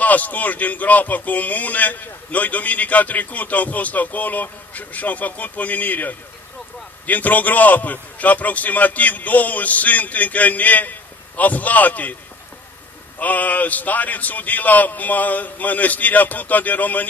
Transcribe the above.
Scoși din groapă comună, noi duminica trecută am fost acolo și am făcut pomenirea. Dintr-o groapă și aproximativ două sunt încă neaflate. Starețul de la Mănăstirea Puta de România.